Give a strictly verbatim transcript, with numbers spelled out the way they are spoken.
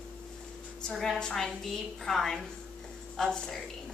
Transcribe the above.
So we're going to find b prime of thirty.